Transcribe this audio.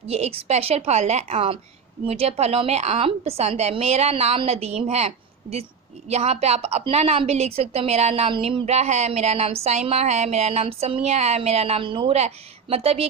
ये एक स्पेशल फल है आम। मुझे फलों में आम पसंद है। मेरा नाम नदीम है। जिस यहाँ पे आप अपना नाम भी लिख सकते हो। मेरा नाम निम्रा है, मेरा नाम साइमा है, मेरा नाम समिया है, मेरा नाम नूर है। मतलब ये।